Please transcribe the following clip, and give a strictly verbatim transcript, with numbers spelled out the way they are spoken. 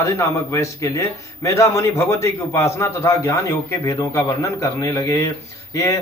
नामक वैश्य के लिए मेधा मुनि भगवती की उपासना तथा ज्ञान योग के भेदों का वर्णन करने लगे। ये।